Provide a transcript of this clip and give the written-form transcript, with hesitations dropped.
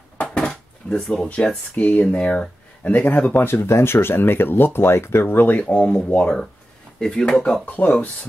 This little jet ski in there. And they can have a bunch of adventures and make it look like they're really on the water. If you look up close,